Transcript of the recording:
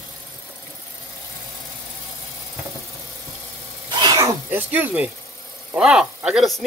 Excuse me. Wow, I got a sneeze.